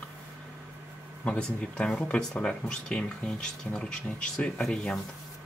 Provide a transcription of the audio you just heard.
Магазин VIPTime.ru представляет мужские механические наручные часы Orient.